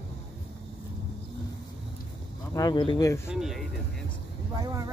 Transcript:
I really wish.